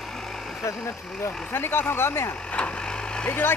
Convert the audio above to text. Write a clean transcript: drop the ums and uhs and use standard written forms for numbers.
दूसरा से ना छूगा। दूसरा नहीं कहा था मैं। हाँ। ले जुड़ा।